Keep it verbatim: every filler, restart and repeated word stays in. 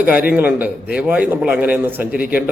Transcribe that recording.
കാര്യങ്ങളുണ്ട്. ദയവായി നമ്മൾ അങ്ങനെയൊന്നും സഞ്ചരിക്കേണ്ട.